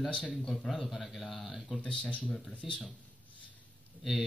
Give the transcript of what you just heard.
Láser incorporado para que el corte sea súper preciso.